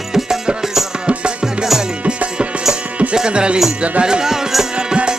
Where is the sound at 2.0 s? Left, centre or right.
Right.